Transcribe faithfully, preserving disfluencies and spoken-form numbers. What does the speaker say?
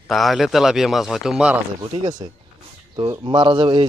তাহলে তেলাপিয়া মাছ হয়তো মারা যাবে, ঠিক আছে? তো মারা যাবে। এই।